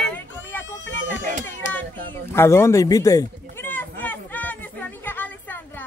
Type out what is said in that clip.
Comida completamente gratis. ¿A dónde, invite? Gracias a nuestra amiga Alexandra.